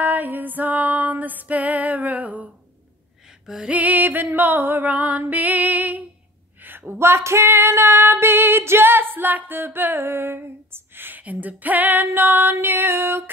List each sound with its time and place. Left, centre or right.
0.0 s female singing: right
3.4 s music: centre
3.7 s female singing: right
6.6 s a sound: right
7.0 s female singing: right